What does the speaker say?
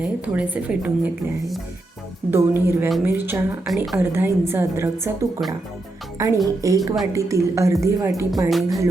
थोडेसे फेटून घेतले आहे. 2 हिरव्या मिरच्या आणि अर्धा इंच अद्रकचा तुकडा आणि एक वाटीतील अर्धी वाटी पाणी घालून.